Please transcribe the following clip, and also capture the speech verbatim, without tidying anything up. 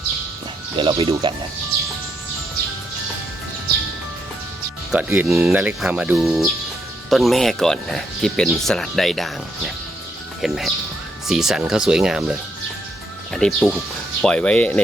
เดี๋ยวเราไปดูกันนะ ก่อนอื่นนาเล็กพามาดู ต้นแม่ก่อนนะที่เป็นสลัดไดด่างนะ เห็นไหมสีสันเขาสวยงามเลย อันนี้ปลูกปล่อยไว้ใน